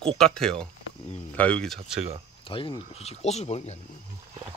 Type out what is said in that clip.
꽃 같아요. 다육이 자체가. 다육이는 솔직히 꽃을 보는 게 아니고.